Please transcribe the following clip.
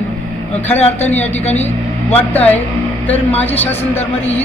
खऱ्या अर्थाने या ठिकाणी वाटतं आहे. तर माझी शासन दरबारी ही.